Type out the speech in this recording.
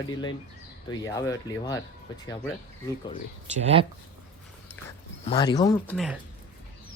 ગાડી લઈને. તો એ આવે એટલી વાર, પછી આપણે નીકળવી. જેક મારી હો ને.